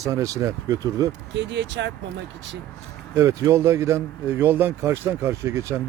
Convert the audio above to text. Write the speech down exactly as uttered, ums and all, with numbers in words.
Hastanesi'ne götürdü. Kediye çarpmamak için. Evet, yolda giden, yoldan karşıdan karşıya geçen